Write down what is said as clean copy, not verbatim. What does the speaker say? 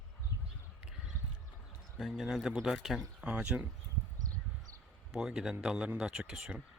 Ben genelde budarken ağacın boy giden dallarını daha çok kesiyorum.